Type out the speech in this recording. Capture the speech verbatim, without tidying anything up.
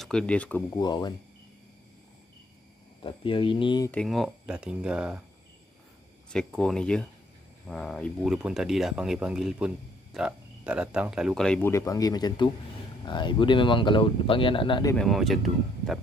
Suka dia suka bergurau kan. Tapi hari ni tengok dah tinggal seekor ni je. Ha, ibu dia pun tadi dah panggil-panggil pun tak tak datang. Selalu kalau ibu dia panggil macam tu, ha, ibu dia memang kalau dia panggil anak-anak dia memang macam tu. Tapi